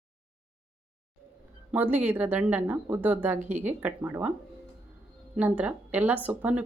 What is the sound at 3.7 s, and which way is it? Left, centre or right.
Speech, centre.